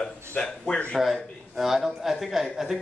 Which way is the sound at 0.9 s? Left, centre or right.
Centre.